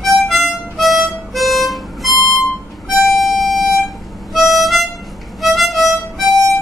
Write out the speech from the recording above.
(no speech)